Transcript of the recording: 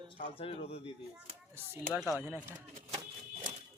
ছাল ছাড়িয়ে রোদে দিয়ে দিয়েছি। সিলভার কাপ আছে না একটা?